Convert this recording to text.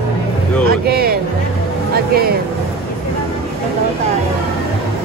Good. Again. Again. Ito tayo.